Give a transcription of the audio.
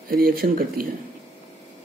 Reaction करती है।